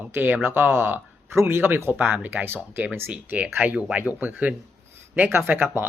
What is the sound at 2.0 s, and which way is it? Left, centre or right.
Speech, centre.